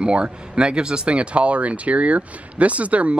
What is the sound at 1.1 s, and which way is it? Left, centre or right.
Speech, right.